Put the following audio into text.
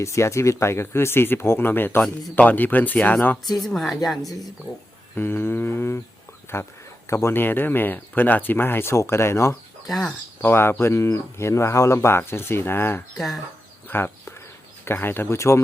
เสียชีวิตไปก็คือ 46เนาะแม่ตอนที่เพิ่นเสียเนาะ 45ย่าง46 อืมครับก็บ่แน่เด้อแม่ เพิ่นอาจสิมาให้โชคก็ได้เนาะ จ้า เพราะว่าเพิ่นเห็นว่าเฮาลำบากจังซี่นะ จ้า ครับก็ให้ท่านผู้ชม